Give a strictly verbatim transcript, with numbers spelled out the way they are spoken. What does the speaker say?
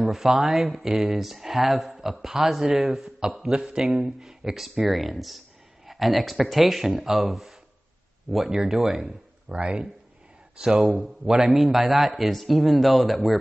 Number five is have a positive, uplifting experience and expectation of what you're doing, right? So what I mean by that is even though that we're